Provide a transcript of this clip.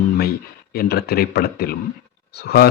உண்மை என்ற திரைப்படத்திலும்.